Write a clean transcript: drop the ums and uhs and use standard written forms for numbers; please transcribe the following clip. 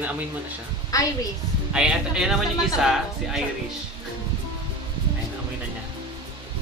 Amoyin mo na siya. Iris. Ayan, ayan naman yung isa, si Irish. Ayan, amoy na niya.